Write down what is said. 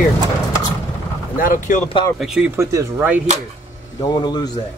And that'll kill the power. Make sure you put this right here. You don't want to lose that.